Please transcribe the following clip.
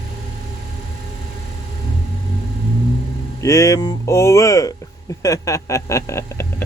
Game over.